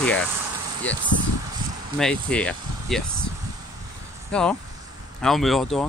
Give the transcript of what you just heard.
Here. Yes. Made here. Yes. Ja. Ja, men jag då.